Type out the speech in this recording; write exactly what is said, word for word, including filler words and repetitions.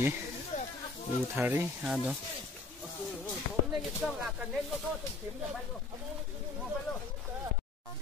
U thari ado.